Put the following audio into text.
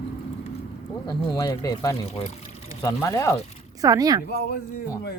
โอ้สันหูว่าอยากได้ป้านนี่ข่อยสอนมาแล้ว สอนอหย่าง ว่าซื้อ